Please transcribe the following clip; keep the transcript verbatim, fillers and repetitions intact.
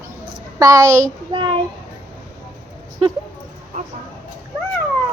Bye. Bye.